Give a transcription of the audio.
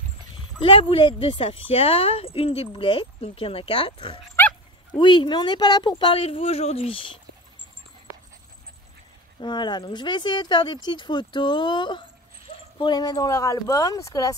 La boulette de Safia, une des boulettes, donc il y en a 4. Oui, mais on n'est pas là pour parler de vous aujourd'hui. Voilà, donc je vais essayer de faire des petites photos pour les mettre dans leur album, parce que là